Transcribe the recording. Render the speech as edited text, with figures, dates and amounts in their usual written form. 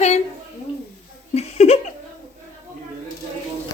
એમ.